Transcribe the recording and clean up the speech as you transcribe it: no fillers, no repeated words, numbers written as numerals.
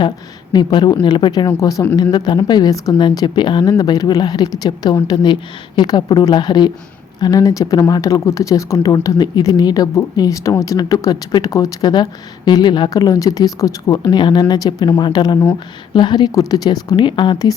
నీ పరువు నిలబెట్టడం కోసం నింద తనపై వేసుకుందని చెప్పి ఆనంద భైరవి లహరికి చెప్తూ ఉంటుంది. ఇక అప్పుడు లహరి అనన్య చెప్పిన మాటలు గుర్తు చేసుకుంటూ ఉంటుంది. ఇది నీ డబ్బు, నీ ఇష్టం వచ్చినట్టు ఖర్చు పెట్టుకోవచ్చు కదా, వెళ్ళి లాకర్లోంచి తీసుకొచ్చుకో అని అనన్య చెప్పిన మాటలను లహరి గుర్తు చేసుకుని ఆ.